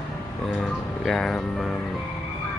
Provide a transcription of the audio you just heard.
Ra.